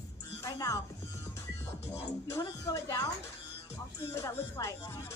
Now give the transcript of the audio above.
Right now. If you want to slow it down, I'll show you what that looks like.